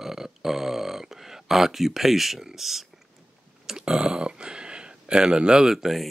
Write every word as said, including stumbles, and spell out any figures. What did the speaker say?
uh, occupations. Uh, and another thing.